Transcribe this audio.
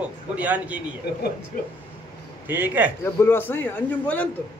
गुड़ियान की भी है। ठीक है। ये बुलवा सही अंजुम बोले तो।